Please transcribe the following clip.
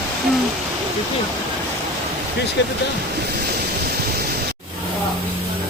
Fish କେତେ?